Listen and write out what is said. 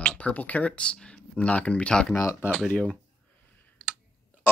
Purple carrots. I'm not going to be talking about that video.